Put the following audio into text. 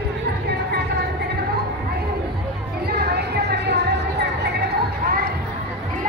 సంక్షేమ శాఖ వారి శకటము. 5 జిల్లా వైద్య మరియు ఆరోగ్య శాఖ శకటము. 6 జిల్లా.